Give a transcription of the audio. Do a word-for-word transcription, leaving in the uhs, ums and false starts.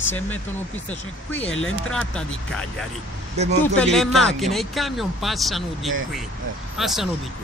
Se mettono pista, cioè qui è l'entrata di Cagliari. Tutte le Devono togliere il camion. macchine e i camion passano di qui. Eh, eh. Passano di qui.